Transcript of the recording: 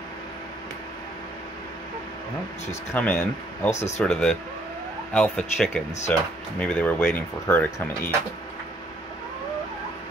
Oh, she's come in. Elsa's sort of the alpha chicken, so maybe they were waiting for her to come and eat.